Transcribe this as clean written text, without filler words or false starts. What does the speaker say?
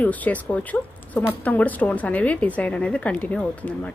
Use చేసుకోవచ్చు. So మొత్తం కూడా స్టోన్స్ అనేవి డిజైన్ అనేది కంటిన్యూ అవుతుంది అనమాట.